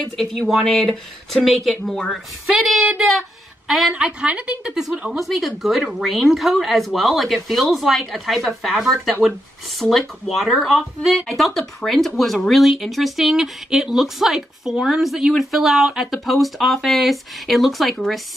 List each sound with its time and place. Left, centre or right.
0.0 s speech: centre
3.9 s a woman's voice: centre